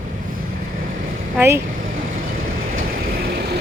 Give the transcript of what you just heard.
आई.